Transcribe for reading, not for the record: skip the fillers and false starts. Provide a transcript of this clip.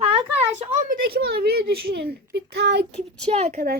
Arkadaşlar 11'de kim olabilir düşünün. Bir takipçi arkadaşlar.